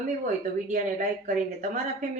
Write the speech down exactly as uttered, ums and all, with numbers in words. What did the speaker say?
ગમી હોય તો વિડીયાને લાઈક કરીને તમારા ફેમિલી.